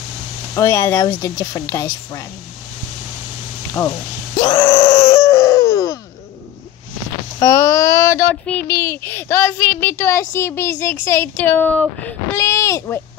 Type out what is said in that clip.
Oh yeah, that was the different guy's friend. Oh. Oh, don't feed me. Don't feed me to SCP-682. Please. Wait.